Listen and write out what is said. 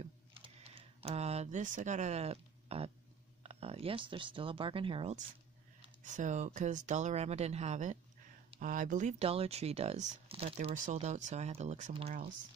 This I got at yes, there's still a Bargain Harold's. So, because Dollarama didn't have it. I believe Dollar Tree does, but they were sold out, so I had to look somewhere else.